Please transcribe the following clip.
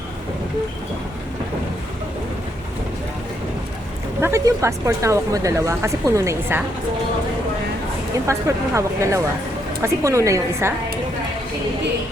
Bakit yung passport na hawak mo dalawa? Kasi puno na yung isa? Yung passport mo hawak dalawa? Kasi puno na yung isa? Hindi.